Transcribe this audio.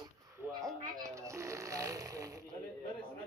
و.